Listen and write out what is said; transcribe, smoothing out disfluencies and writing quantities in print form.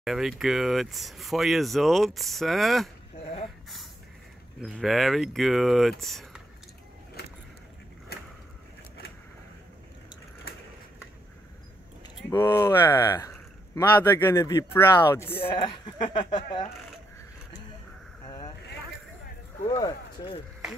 Very good. 4 years old, huh? Yeah. Very good. Boa. Mother gonna be proud. Yeah. Boa.